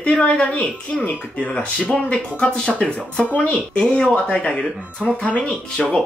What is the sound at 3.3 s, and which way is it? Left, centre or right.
Speech, left.